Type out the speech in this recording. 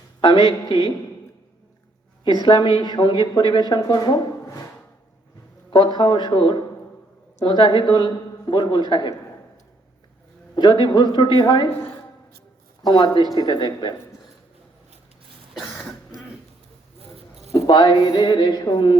আমি একটি ইসলামী সঙ্গীত পরিবেশন করব। কথা ও সুর মুজাহিদুল বুলবুল সাহেব। যদি ভুল ত্রুটি হয় ক্ষমার দৃষ্টিতে দেখবেন। বাইরের।